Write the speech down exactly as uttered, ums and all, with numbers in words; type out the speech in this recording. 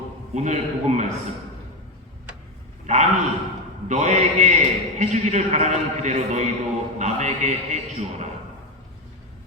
오늘 복음 말씀. 남이 너에게 해주기를 바라는 그대로 너희도 남에게 해주어라.